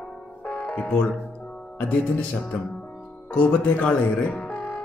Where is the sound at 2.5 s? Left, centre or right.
Centre.